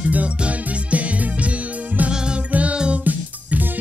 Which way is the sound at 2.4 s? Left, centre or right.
Right.